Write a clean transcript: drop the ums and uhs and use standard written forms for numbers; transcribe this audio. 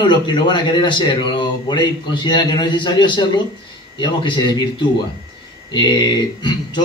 Los que lo van a querer hacer o por ahí consideran que no es necesario hacerlo, digamos que se desvirtúa. Yo